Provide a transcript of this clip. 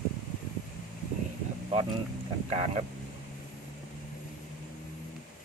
นี่ครับตอนกลางๆครับ